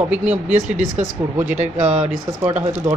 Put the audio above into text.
Topic নিয়ে obviously discuss করবো, যেটা ডিসকাস করাটা হয়তো দরকার।